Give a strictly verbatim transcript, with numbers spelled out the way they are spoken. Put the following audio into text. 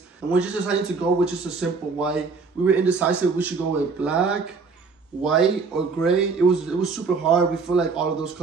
And we're just deciding to go with just a simple white. We were indecisive. We should go with black, white, or gray. It was it was super hard. We feel like all of those colors.